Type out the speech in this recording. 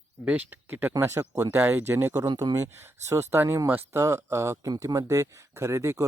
Best कीटकनाशक कोणते आहे, जेणेकरून तुम्ही स्वस्त आणि मस्त किमतीमध्ये खरेदी करू.